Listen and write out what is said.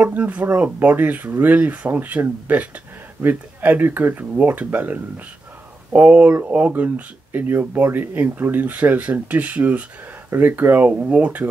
Important for our bodies really function best with adequate water balance. All organs in your body, including cells and tissues, require water.